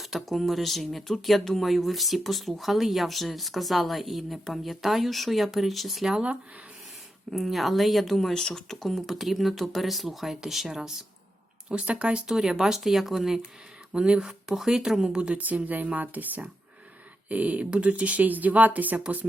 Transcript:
В такому режимі. Тут, я думаю, ви всі послухали, я вже сказала і не пам'ятаю, що я перечисляла. Але я думаю, що кому потрібно, то переслухайте ще раз. Ось така історія. Бачите, як вони по-хитрому будуть цим займатися. І будуть ще й здіватися, посміхатися.